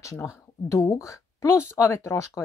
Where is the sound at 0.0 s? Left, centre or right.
Left.